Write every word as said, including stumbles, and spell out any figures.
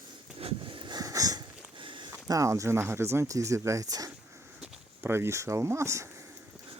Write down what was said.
А, отже, на горизонті з'являється правіший алмаз.